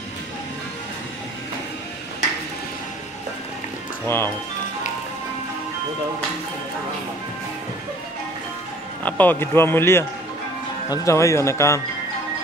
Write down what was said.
Wow. Hapa wakituamulia hatutawahi onekana.